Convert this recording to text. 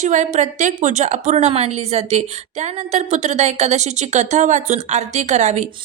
शिवाय प्रत्येक पूजा अपूर्ण मानली जाते. त्यानंतर पुत्रदा एकादशीची कथा वाचून आरती करावी.